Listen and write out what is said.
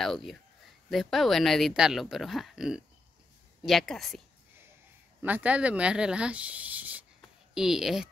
Audio. Después, bueno, editarlo, pero ya casi. Más tarde me voy a relajar y.